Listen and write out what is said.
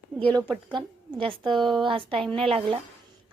गेलो पटकन, जास्त आज टाईम नाही लागला.